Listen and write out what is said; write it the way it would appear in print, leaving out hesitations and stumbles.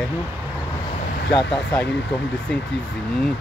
Já tá saindo em torno de 120,